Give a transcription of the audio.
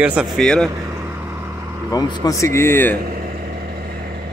Terça-feira. Vamos conseguir.